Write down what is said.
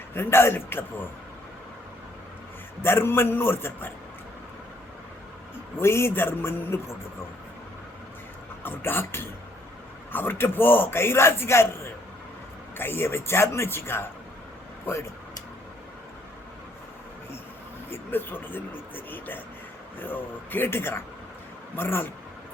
ரெண்டாவது லெஃப்டில் போ, தர்மன்னு ஒருத்தர் பாரு, ஒய் தர்மன்னு போட்டிருக்கோம். அவர் டாக்டர், அவர்கிட்ட போ, கைராசிக்காரர். கையை வச்சாருன்னு வச்சுக்கா போயிடும். என்ன சொல்றதுன்னு எனக்கு தெரியல. கேட்டுக்கிறான். மறுநாள்.